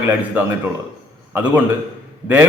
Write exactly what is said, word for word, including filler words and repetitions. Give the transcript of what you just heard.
അടിച്ച് തന്നിട്ടുള്ളത്. അതുകൊണ്ട് ദയവ്.